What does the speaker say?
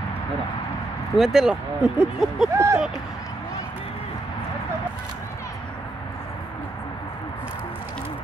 Mira. Mételo. Ay, ay, ay.